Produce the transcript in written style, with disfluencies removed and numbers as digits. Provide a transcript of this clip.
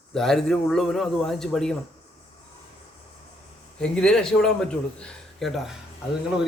ദാരിദ്ര്യമുള്ളവനും അത് വാങ്ങിച്ച് പഠിക്കണം, എങ്കിലേ രക്ഷപ്പെടാൻ പറ്റുള്ളൂ കേട്ടാ. അത് നിങ്ങൾ.